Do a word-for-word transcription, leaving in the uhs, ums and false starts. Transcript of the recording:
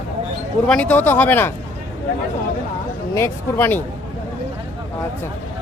কুরবানিতেও তো হবে না, নেক্সট কুরবানি। আচ্ছা।